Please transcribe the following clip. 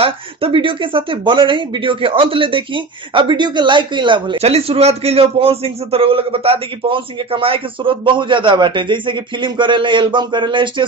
तो वीडियो के साथ बने रही, वीडियो के अंत ले देखी आ वीडियो के लाइक कइला ना भूले। चलिए शुरुआत कइल जाओ पवन सिंह से। तो रउआ लोग बता दी कि पवन सिंह के कमाई के स्रोत बहुत ज्यादा बाटे, जैसे कि फिल्म करेले, एल्बम करेले, स्टेज।